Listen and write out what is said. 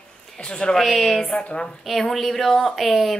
Eso se lo va a leer un rato, vamos. Es un libro.